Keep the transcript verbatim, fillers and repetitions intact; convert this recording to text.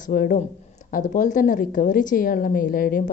പാസ്വേഡും അതുപോലെ തന്നെ റിക്കവറി ചെയ്യാനുള്ള മെയിൽ I ഡിയും.